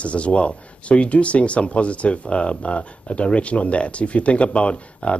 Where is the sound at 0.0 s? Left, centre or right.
Left.